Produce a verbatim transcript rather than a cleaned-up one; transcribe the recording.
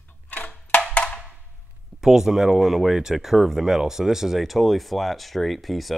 Pulls the metal in a way to curve the metal. So this is a totally flat, straight piece